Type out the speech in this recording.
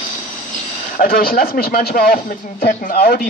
Also ich lasse mich manchmal auch mit einem fetten Audi